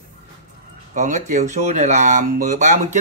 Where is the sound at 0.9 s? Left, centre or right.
Right.